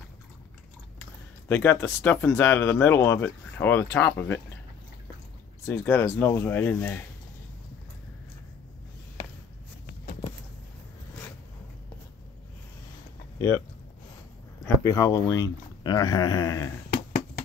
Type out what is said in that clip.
They got the stuffings out of the middle of it, or the top of it. So he's got his nose right in there. Yep. Happy Halloween.